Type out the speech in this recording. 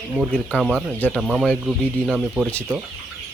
মুরগির খামার, যেটা মামা এগ্রো বিডি নামে পরিচিত।